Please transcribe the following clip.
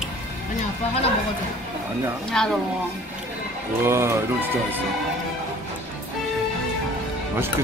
아니, 아빠 하나 먹어줘. 아니야. 야, 너 먹어. 우와, 이러면 진짜 맛있어. 맛있게.